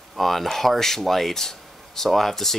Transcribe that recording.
on harsh light, so I'll have to see